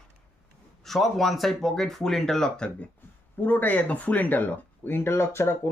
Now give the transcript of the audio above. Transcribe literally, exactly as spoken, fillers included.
সব one side pocket, full interlock থাকবে, পুরোটাই একদম ফুল ইন্টারলক, ইন্টারলক ছাড়া কোনো।